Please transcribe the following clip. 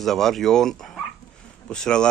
Da var. Yoğun bu sıralar.